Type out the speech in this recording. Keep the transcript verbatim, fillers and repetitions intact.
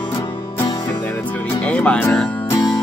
And then it's gonna be A minor.